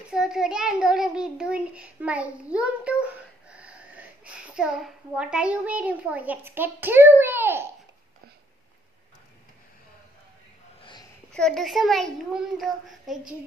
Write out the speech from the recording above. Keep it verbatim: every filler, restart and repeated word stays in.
So today I'm going to be doing my Yumdo. So what are you waiting for? Let's get to it! So this is my Yumdo, which